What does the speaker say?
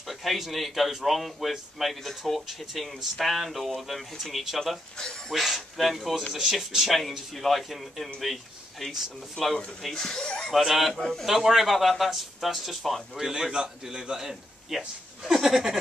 But occasionally it goes wrong with maybe the torch hitting the stand or them hitting each other, which then causes a shift change, if you like, in the piece and the flow of the piece. But don't worry about that, that's just fine. Do you leave that in? Yes.